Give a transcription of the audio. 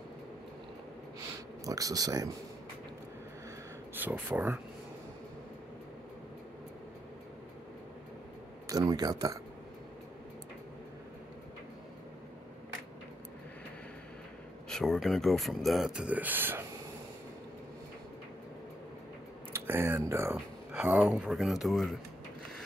Looks the same so far. Then we got that. So we're going to go from that to this. And how we're going to do it,